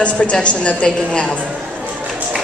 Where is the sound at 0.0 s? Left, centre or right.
Left.